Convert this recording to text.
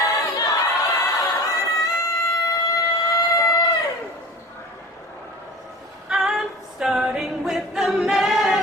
I'm starting with the man.